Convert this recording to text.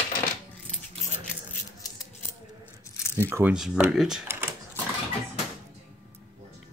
New coins routed.